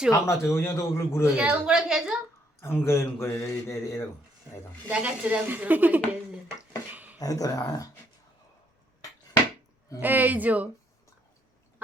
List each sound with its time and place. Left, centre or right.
0.1 s a man's voice: left
1.4 s a woman's voice: centre
2.6 s a man's voice: left
4.9 s a woman's voice: right
6.9 s a sound: right
7.2 s speech: left
10.0 s a woman's voice: right